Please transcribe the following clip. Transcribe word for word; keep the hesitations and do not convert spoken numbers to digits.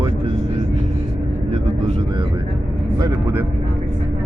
Їду до Женеви. Далі буде.